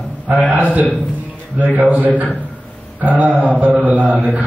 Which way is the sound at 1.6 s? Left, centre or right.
Right.